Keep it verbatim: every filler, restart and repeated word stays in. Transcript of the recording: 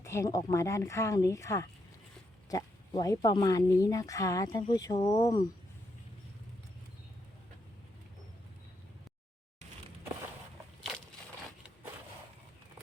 แทงออกมาด้านข้างนี้ค่ะ จะไว้ประมาณนี้นะคะท่านผู้ชม